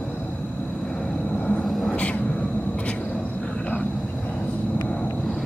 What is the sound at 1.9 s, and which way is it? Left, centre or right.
Vehicle, left.